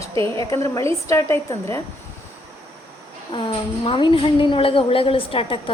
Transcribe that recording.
ಅಷ್ಟೇ. ಯಾಕಂದ್ರೆ ಮಳೆ ಸ್ಟಾರ್ಟ್ ಆಯ್ತಂದ್ರೆ ಮಾವಿನ ಹಣ್ಣಿನೊಳಗೆ ಹುಳಗಳು ಸ್ಟಾರ್ಟ್ ಆಗ್ತಾವೆ.